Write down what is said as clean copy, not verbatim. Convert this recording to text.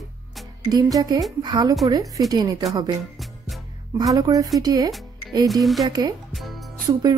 ডিমটাকে ভালো করে ফেটিয়ে নিতে হবে। ভালো করে ফেটিয়ে এই ডিমটাকে স্যুপের